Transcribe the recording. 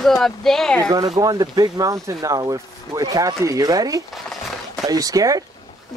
Go up there. You're gonna go on the big mountain now with Kathy. You ready? Are you scared?